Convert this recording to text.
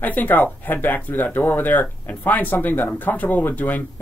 I think I'll head back through that door over there and find something that I'm comfortable with doing.